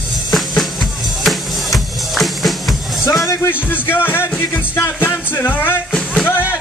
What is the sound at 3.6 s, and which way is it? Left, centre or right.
Speech, left.